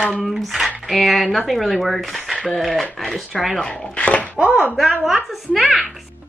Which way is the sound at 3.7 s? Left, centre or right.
Left.